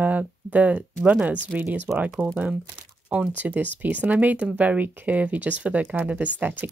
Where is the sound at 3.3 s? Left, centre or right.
Right.